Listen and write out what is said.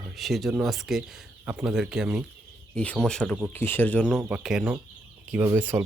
সেজন্য আজকে আপনাদেরকে আমি এই সমস্যাটুকু কিসের জন্য বা কেন কীভাবে সলভ।